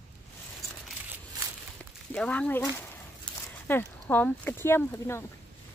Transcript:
เดี๋ยววางไว้ก่อน หอมกระเทียมค่ะพี่น้อง